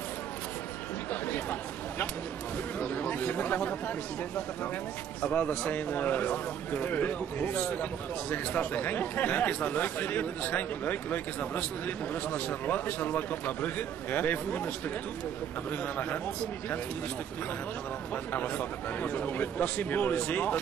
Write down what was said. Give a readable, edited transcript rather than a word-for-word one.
Ah, wel, dat zijn de hoofdstukken. Ze zijn gestart in Genk. Genk is naar Luik gereden, dus Genk, Luik, Luik is naar Brussel gereden, Brussel naar Charleroi, Charleroi komt naar Brugge. Ja. Wij voegen een stuk toe en Brugge gaat naar Gent, Gent voegt een stuk toe en Gent gaat naar Antwerpen. En wat staat er daar? Dat is symbolisch, hè.